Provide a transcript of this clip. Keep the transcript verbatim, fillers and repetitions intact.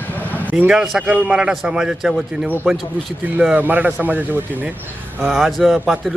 भिंगार सकल मराठा समाजाच्या वतीने व पंचकृषीतील मराठा समाजाच्या वतीने आज पाथर्डी.